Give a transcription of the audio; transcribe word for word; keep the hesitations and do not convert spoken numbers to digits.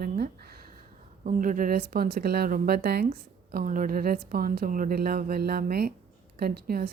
உங்களோட ரெஸ்பான்ஸுக்கெல்லாம் ரொம்ப thanks. உங்களோட ரெஸ்பான்ஸ், உங்களுடைய லவ் எல்லாமே கண்டினியூஸாக.